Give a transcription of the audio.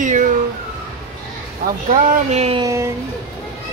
You. I'm coming.